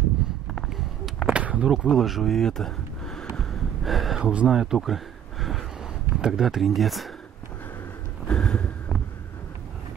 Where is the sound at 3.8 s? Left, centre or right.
Centre.